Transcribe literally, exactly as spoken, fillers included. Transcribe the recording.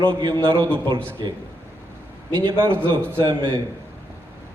Narodu Polskiego. My nie bardzo chcemy.